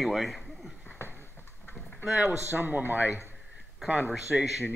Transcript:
Anyway, that was some of my conversation.